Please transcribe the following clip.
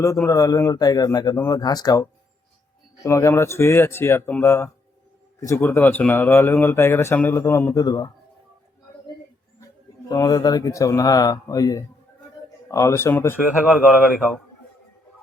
তোমরা royal Bengal tiger না কেন, তোমরা ঘাস খাও। তোমাকে আমরা ছুঁয়ে যাচ্ছি আর তোমরা কিছু করতে পারছো না। রয়্যাল বেঙ্গল টাইগারের সামনে গেলে তোমরা মুতে দেবা, তোমাদের দ্বারা কিচ্ছু হবে না। হ্যাঁ, ওই যে অলসের মতো শুয়ে থাকো আর গড়াগড়ি খাও।